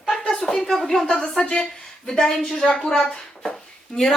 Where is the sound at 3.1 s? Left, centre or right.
Centre.